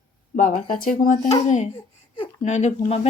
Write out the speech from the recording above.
বাবার কাছে ঘুমাতে হবে, নইলে ঘুমাবে।